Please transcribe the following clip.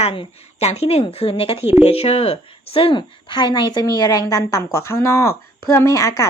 กัน อย่างที่ 1 คือ negative pressure ซึ่งภายในจะมีแรงดันต่ำกว่าข้างนอก เพื่อไม่ให้อากาศ